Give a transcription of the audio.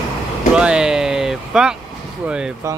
Pruai pang, pruai pang.